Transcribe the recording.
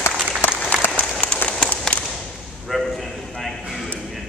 Representative, thank you, and